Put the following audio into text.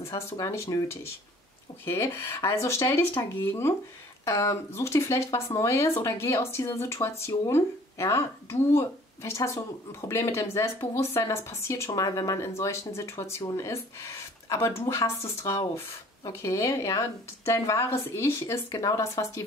Das hast du gar nicht nötig. Okay, also stell dich dagegen, such dir vielleicht was Neues oder geh aus dieser Situation. Ja, vielleicht hast du ein Problem mit dem Selbstbewusstsein, das passiert schon mal, wenn man in solchen Situationen ist, aber du hast es drauf. Okay, ja, dein wahres Ich ist genau das, was dir